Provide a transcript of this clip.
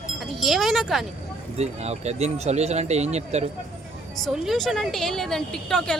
అది ఏమైనా కానీ. ఓకే, దీనికి సొల్యూషన్ అంటే ఏం చెప్తారు? సొల్యూషన్ అంటే ఏం లేదండి, టిక్టాక్.